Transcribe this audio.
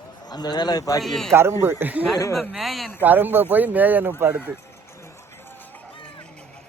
அந்த வேலை பாக்கி. கரும்பு. கரும்பை போய் மேயணும் இப்ப அடுத்து.